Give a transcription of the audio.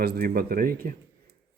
Ось дві батарейки.